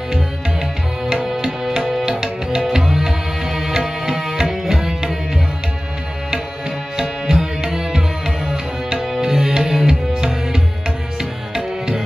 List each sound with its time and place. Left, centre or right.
0.1 s music: centre
2.0 s music: centre
7.0 s tabla: centre
11.1 s music: centre